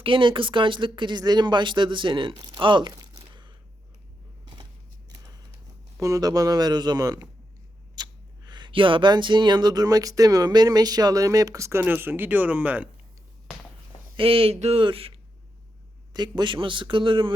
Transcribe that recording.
Gene kıskançlık krizlerin başladı senin. Al. Bunu da bana ver o zaman. Ya ben senin yanında durmak istemiyorum. Benim eşyalarımı hep kıskanıyorsun. Gidiyorum ben. Hey dur. Tek başıma sıkılırım.